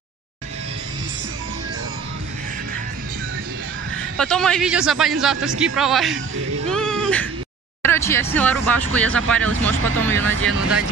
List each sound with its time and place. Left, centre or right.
4.2 s speech: centre
6.7 s a sound: centre
7.8 s speech: centre
8.9 s speech: right
9.3 s speech: centre